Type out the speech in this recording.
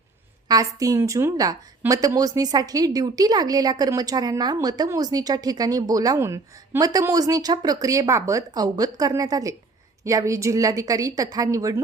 आज 3 जूनला मतमोजणीसाठी ड्युटी लागलेल्या कर्मचाऱ्यांना मतमोजणीच्या ठिकाणी बोलावून मतमोजणीच्या प्रक्रियेबाबत अवगत करण्यात आले. यावेळी जिल्हाधिकारी तथा निवडणूक.